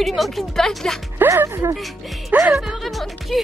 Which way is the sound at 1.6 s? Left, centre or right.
Right.